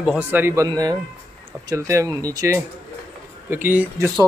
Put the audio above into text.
बहुत सारी बंद हैं। अब चलते हैं नीचे, क्योंकि जिस शॉप।